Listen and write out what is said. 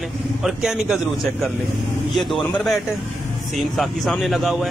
और केमिकल ज़रूर चेक कर लें। ये 2 नंबर बैट है, सेम साकी सामने लगा हुआ है।